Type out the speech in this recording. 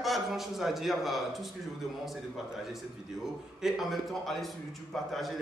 Pas grand chose à dire, tout ce que je vous demande, c'est de partager cette vidéo et en même temps aller sur YouTube, partager.